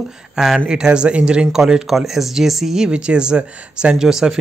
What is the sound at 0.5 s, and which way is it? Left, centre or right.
Speech, centre.